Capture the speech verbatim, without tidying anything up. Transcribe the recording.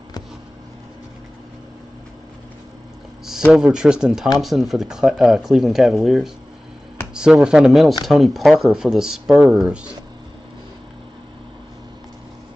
Silver Tristan Thompson for the Cle- uh, Cleveland Cavaliers. Silver Fundamentals Tony Parker for the Spurs.